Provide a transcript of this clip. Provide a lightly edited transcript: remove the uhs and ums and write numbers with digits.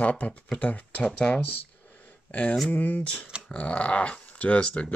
Top toss. And just a